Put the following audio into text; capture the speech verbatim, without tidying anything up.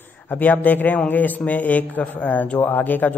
अभी आप देख रहे होंगे इसमें एक जो आगे का जो।